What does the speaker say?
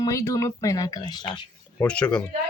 Olmayı da unutmayın arkadaşlar. Hoşçakalın.